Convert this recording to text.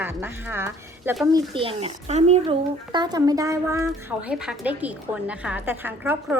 นะคะ แล้วก็มีเตียงเนี่ยต้าไม่รู้ต้าจำไม่ได้ว่าเขาให้พักได้กี่คนนะคะ แต่ทางครอบครัว